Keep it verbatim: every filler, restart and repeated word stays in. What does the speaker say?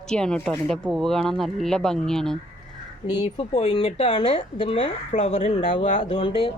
ആണ് കേട്ടോ. അതിന്റെ പൂവ് കാണാൻ നല്ല ഭംഗിയാണ്. ലീഫ് പൊഴിഞ്ഞിട്ടാണ് ഇതുമ്മേ ഫ്ലവർ ഉണ്ടാവുക. അതുകൊണ്ട്.